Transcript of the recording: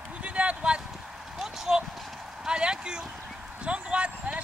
Bout du nez à droite. Au trot. Allez, un curve. Jambe droite. À la